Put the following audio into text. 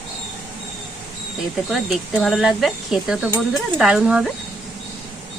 এতে করে দেখতে ভালো লাগবে, খেতেও তো বন্ধুরা দারুণ হবে।